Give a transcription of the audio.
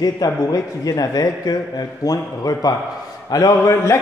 Des tabourets qui viennent avec un coin repas. Alors, la